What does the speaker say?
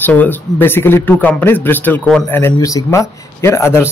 So basically two companies, Bristol Cone and Mu Sigma. Here others